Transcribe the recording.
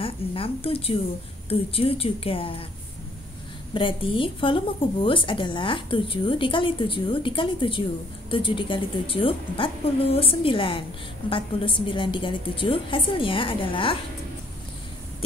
6, 7. 7 juga. Berarti volume kubus adalah 7 dikali 7 dikali 7. 7 dikali 7, 49. 49 dikali 7 hasilnya adalah